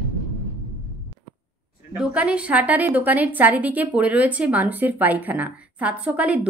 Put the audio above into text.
দোকানের শাটারে দোকানের চারিদিকে পড়ে রয়েছে মানুষের পায়খানা। সাত সকালে।